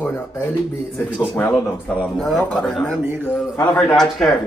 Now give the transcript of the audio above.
LB. Você ficou com ela ou não? Que você tava lá no Não, cara, é minha amiga. Ela. Fala a verdade, Kevin.